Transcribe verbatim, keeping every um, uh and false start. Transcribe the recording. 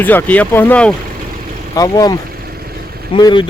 Друзяки, я погнав, а вам миру й.